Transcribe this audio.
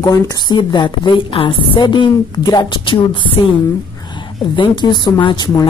Going to see that they are sending gratitude, saying thank you so much, Mola.